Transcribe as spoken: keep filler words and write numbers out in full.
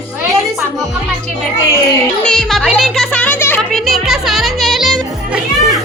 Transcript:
పిన్ని, మా పిన్ని ఇంకా స్నానం చేయ మా పిన్ని ఇంకా స్నానం చేయలేదు.